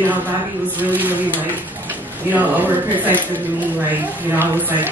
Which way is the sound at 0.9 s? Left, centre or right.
Right.